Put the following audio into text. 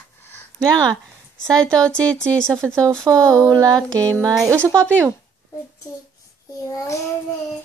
Meaga, sai tou titi, sofe tou fou, lake mai. Usu papiu.